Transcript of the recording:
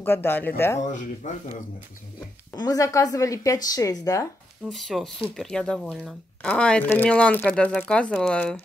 Угадали, да? Положили правильно размер, посмотри. Мы заказывали 5-6, да? Ну все, супер, я довольна. А, это Миланка, да, заказывала.